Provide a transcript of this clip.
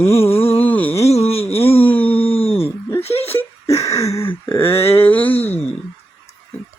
เฮ้ย